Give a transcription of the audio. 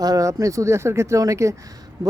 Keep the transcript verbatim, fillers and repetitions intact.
আর আপনি সৌদি আসার ক্ষেত্রে অনেকে।